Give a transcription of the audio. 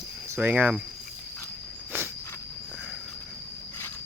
สวยงาม